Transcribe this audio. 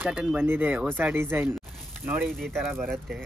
ಕಟನ್ ಬಂದಿದೆ, ಹೊಸ ಡಿಸೈನ್ ನೋಡಿ, ಇದು ಈ ತರ ಬರುತ್ತೆ.